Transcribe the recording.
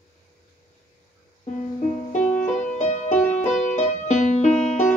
(no speech)